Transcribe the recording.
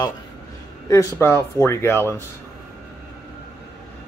It's about 40 gallons.